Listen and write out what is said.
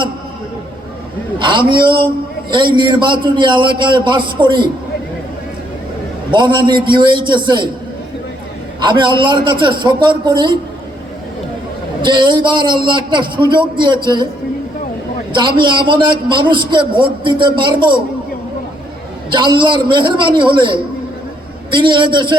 আমিও এই নির্বাচনী এলাকায় বাস করি, বনানী ডিওএইচএসে। আমি আল্লাহর কাছে শকর করি যে এইবার আল্লাহ একটা সুযোগ দিয়েছে যে আমি এমন এক মানুষকে ভোট দিতে পারবো যে আল্লাহর মেহরবানি হলে তিনি এদেশে।